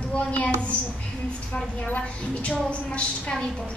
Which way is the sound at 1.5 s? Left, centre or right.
Left.